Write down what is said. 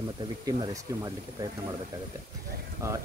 ಮತ್ತು ವಿಕ್ಟಿಮ್ನ ರೆಸ್ಕ್ಯೂ ಮಾಡಲಿಕ್ಕೆ ಪ್ರಯತ್ನ ಮಾಡಬೇಕಾಗತ್ತೆ.